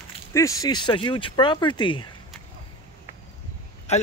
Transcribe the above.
This is a huge property.